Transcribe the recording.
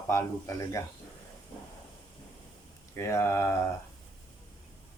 Palo talaga. Kaya.